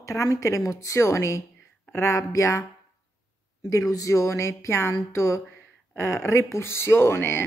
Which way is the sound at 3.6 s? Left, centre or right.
Left.